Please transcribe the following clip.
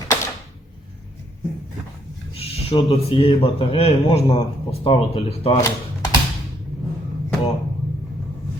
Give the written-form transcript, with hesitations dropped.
Щодо цієї батареї можна поставити ліхтарик. О.